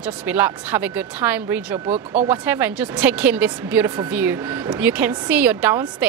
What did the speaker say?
Just relax, have a good time, read your book or whatever, and just take in this beautiful view. You can see your downstairs.